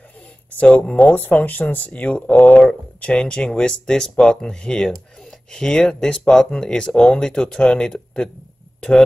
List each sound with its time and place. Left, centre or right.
0.7 s speech: left
1.4 s speech: left; by 8.3 s centre